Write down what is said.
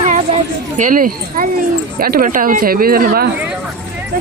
ಎಲ್ಲಿ? ಎಷ್ಟು ಬೆಟ್ಟ ಆಗುತ್ತೆ? ಬೀದಲ್ಲ ಬಾ.